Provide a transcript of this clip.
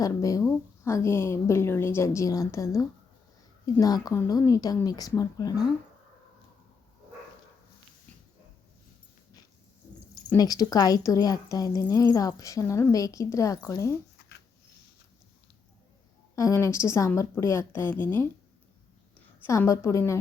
ಕರಿಬೇವು ಹಾಗೆ ಬೆಳ್ಳುಳ್ಳಿ ಜಜ್ಜಿರೋಂಥದ್ದು ಇದನ್ನ ಹಾಕ್ಕೊಂಡು ನೀಟಾಗಿ ಮಿಕ್ಸ್ ಮಾಡ್ಕೊಳ್ಳೋಣ. ನೆಕ್ಸ್ಟು ಕಾಯಿ ತುರಿ ಹಾಕ್ತಾಯಿದ್ದೀನಿ. ಇದು ಆಪ್ಷನಲ್, ಬೇಕಿದ್ದರೆ ಹಾಕ್ಕೊಳ್ಳಿ. ಹಾಗೆ ನೆಕ್ಸ್ಟು ಸಾಂಬಾರು ಪುಡಿ ಹಾಕ್ತಾಯಿದ್ದೀನಿ. ಸಾಂಬಾರು ಪುಡಿನ.